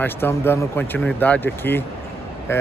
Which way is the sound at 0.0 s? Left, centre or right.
Centre.